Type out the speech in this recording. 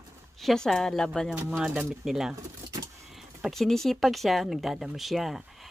Siya sa laban ng mga damit nila. Pag sinisipag siya, nagdadamo siya.